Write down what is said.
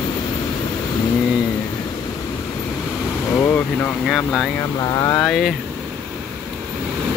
ນີ້ ໂອ້ ພີ່ນ້ອງ ງາມຫຼາຍ ງາມຫຼາຍ.